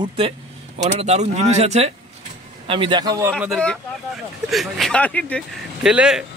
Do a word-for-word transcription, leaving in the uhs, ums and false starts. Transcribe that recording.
ঘুরতে। ওখানে একটা দারুণ জিনিস আছে, আমি দেখাবো আপনাদেরকে। গাড়ি ফেলে।